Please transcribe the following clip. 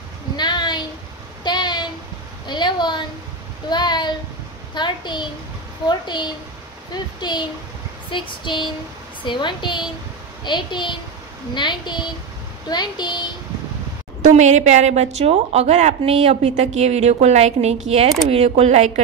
9, 10, 11, 12, 13, 14, 15, 16, 17, 18, 19, 20। तो मेरे प्यारे बच्चों, अगर आपने अभी तक ये वीडियो को लाइक नहीं किया है तो वीडियो को लाइक कर।